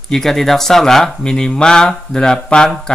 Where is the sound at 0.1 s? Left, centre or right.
Centre.